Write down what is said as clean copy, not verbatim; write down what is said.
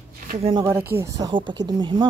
Tô vendo agora aqui essa roupa aqui do meu irmão.